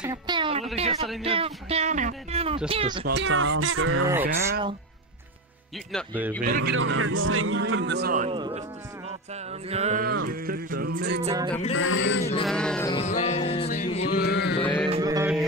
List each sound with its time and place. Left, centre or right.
0.0 s a sound: centre
0.7 s speech: right
3.1 s a man's voice: right
4.1 s speech: centre
5.9 s speech: centre
6.4 s speech: right
6.7 s a man's voice: right; by 8.6 s centre
9.7 s speech: right
10.2 s music: right
11.2 s speech: centre
11.7 s speech: left
12.4 s speech: centre
12.9 s a sound: left
14.9 s mantra: centre